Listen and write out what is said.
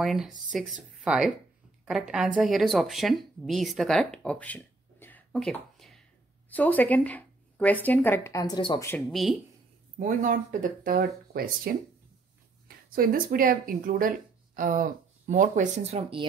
0.65. Correct answer here is option B is the correct option. Okay. So second question, correct answer is option B. Moving on to the third question. So in this video, I have included more questions from